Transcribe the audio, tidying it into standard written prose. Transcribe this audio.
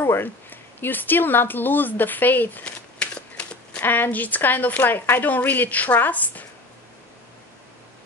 You still not lose the faith. And it's kind of like, I don't really trust.